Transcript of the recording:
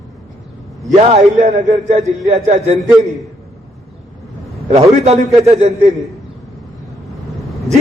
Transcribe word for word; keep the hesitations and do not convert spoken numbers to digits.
या अहिल्यानगरच्या जिल्ह्याच्या जनतेने, राहुरी तालुक्याच्या जनतेने. जी.